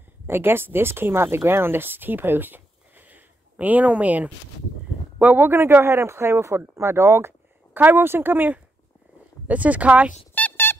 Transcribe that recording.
I guess this came out the ground, this T-post. Man, oh man. Well, we're going to go ahead and play with my dog. Kai Wilson, come here. This is Kai.